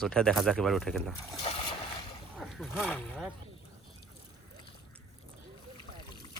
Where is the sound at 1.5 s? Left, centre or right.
Centre.